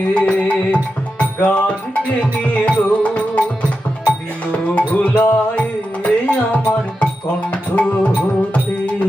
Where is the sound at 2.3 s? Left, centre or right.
Left.